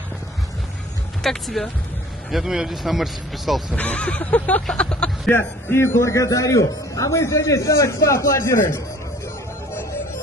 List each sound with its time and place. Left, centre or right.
1.2 s speech: centre
2.3 s speech: centre
3.7 s a sound: centre
5.3 s a man's voice: left